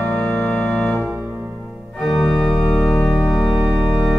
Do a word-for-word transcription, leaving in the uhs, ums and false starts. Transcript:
(no speech)